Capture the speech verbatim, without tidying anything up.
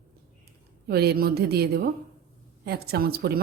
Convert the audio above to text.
এবার এর মধ্যে দিয়ে দেব এক চামচ পরিমাণ।